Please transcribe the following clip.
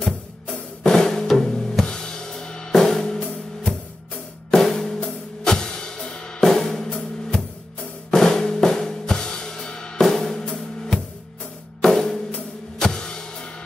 (no speech)